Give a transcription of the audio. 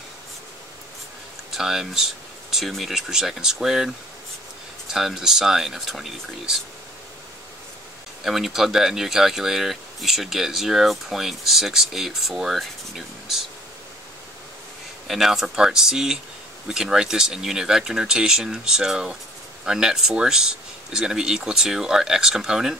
Times 2 meters per second squared times the sine of 20 degrees. And when you plug that into your calculator, you should get 0.684 newtons. And now for part C, we can write this in unit vector notation. So our net force is going to be equal to our x component,